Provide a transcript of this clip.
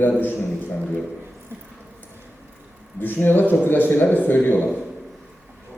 Biraz düşünün lütfen diyorum. Düşünüyorlar, çok güzel şeyler de söylüyorlar.